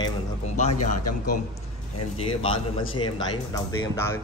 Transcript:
Em mình thôi cũng 3 giờ trăm cung. Em chỉ bỏ lên bánh xe em đẩy. Đầu tiên em đo.